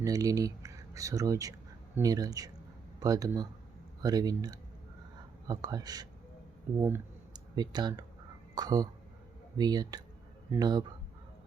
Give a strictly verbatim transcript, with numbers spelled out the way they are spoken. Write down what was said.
नलिनी, सरोज, नीरज, पद्म, अरविंद, आकाश, ओम, वितान, ख, वियत, नभ.